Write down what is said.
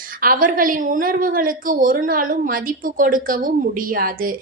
அவர்களின் உணர்வுகளுக்கு ஒரு நாளும் மதிப்பு கொடுக்கவும் முடியாது.